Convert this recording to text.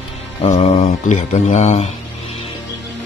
Kelihatannya.